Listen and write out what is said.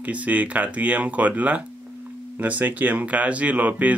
ki se katriyèm kòd la, nan senkyèm kaze, lè w peze.